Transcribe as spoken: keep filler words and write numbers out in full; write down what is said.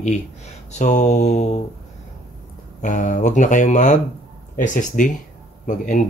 E. So, uh, wag na kayo mag S S D, mag N.